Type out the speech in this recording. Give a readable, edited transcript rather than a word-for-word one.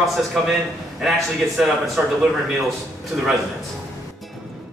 Process come in and actually get set up and start delivering meals to the residents.